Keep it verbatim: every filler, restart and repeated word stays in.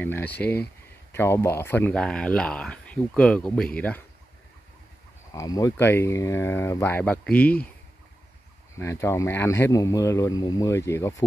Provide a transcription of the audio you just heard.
Là sẽ cho bỏ phân gà lở hữu cơ của Bỉ đó, ở mỗi cây vài ba ký là cho mày ăn hết mùa mưa luôn. Mùa mưa chỉ có phun.